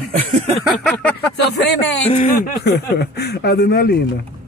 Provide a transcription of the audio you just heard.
Sofrimento. Adrenalina.